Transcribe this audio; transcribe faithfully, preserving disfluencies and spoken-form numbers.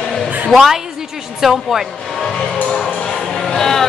Why is nutrition so important? Uh,